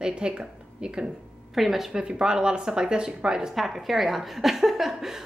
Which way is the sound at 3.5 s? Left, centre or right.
Centre.